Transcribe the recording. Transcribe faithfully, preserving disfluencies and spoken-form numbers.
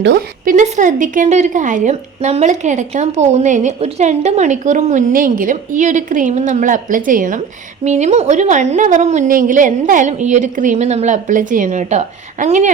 പിന്നെ ശ്രദ്ധിക്കേണ്ട ഒരു കാര്യം, നമ്മൾ കിടക്കാൻ പോകുന്നതിന് ഒരു രണ്ട് മണിക്കൂർ മുന്നെങ്കിലും ഈ ഒരു ക്രീം നമ്മൾ അപ്ലൈ ചെയ്യണം. മിനിമം ഒരു വൺ അവർ മുന്നെങ്കിലും എന്തായാലും ഈ ഒരു ക്രീം നമ്മൾ അപ്ലൈ ചെയ്യണം കേട്ടോ. അങ്ങനെ.